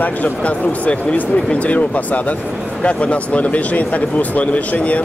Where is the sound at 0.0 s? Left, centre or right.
Left.